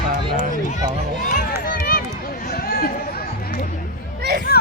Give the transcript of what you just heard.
ตามมา1-2ครับผม